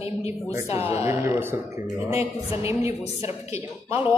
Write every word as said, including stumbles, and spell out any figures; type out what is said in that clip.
Zanimljivu Neku za zanimljivu Srpkinju, a? Neku zanimljivu Srpkinju. Malo.